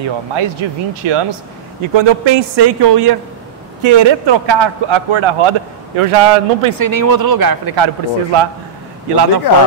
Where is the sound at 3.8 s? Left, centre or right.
Right.